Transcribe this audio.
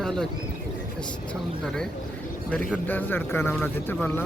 এক স্থান ধরে ব্যারিকেড দেওয়া, যার কারণে আমরা যেতে পারলাম।